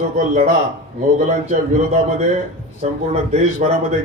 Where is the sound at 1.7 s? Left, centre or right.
Right.